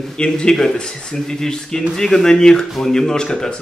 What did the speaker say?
Индиго, это синтетический индиго на них, он немножко так.